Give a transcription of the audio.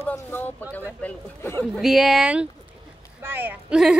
No, porque no es peludo. Bien. Vaya.